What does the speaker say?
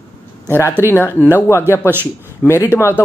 રાત્રિના 9 વાગ્યા પછી મેરિટમાં આવતા.